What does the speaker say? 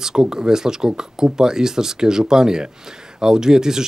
Veslačkog kupa Istarske županije, a u